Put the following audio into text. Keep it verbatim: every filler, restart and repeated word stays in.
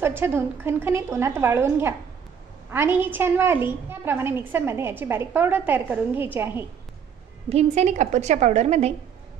स्वच्छ धुवून खणखणीत उन्हात वाळवून घ्या आणि ही छान वाळली त्याप्रमाणे मिक्सरमध्ये याची बारीक पावडर तयार करून घ्यायची आहे. भीमसेनी कापूरच्या पावडरमध्ये.